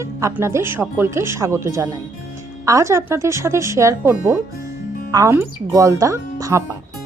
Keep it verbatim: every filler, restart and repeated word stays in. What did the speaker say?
আপনাদের সকলকে স্বাগত জানাই। আজ আপনাদের সাথে শেয়ার করব আম গলদা ভাপা।